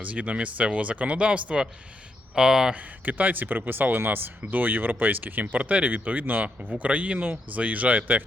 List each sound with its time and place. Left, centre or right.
0.0 s speech: right
2.7 s speech: right